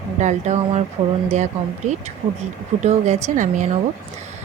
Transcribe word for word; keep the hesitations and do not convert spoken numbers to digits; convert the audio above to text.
ডালটাও আমার ফোড়ন দেওয়া কমপ্লিট, ফুটেও গেছে, নামিয়ে নেবো।